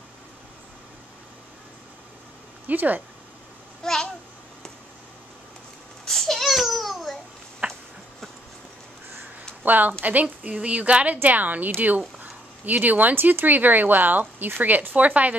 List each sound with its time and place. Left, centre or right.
2.6 s speech: right
3.8 s babbling: centre
6.0 s babbling: centre
7.6 s a sound: right
9.6 s a woman's voice: right
10.4 s speech: right